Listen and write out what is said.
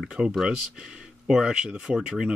Cobras, or actually the Ford Torino.